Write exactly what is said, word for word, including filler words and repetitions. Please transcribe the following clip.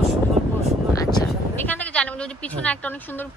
আচ্ছা, এখান থেকে জানবেন যে পিছনে একটা অনেক সুন্দর।